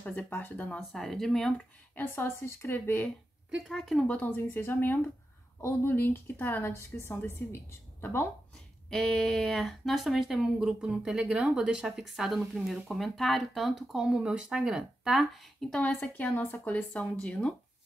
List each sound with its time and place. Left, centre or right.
0.0 s a woman's voice: left
0.7 s speech: centre
2.0 s a woman's voice: left
2.7 s a woman's voice: left
3.6 s speech: centre
4.4 s a woman's voice: left
8.9 s speech: centre
15.8 s a woman's voice: left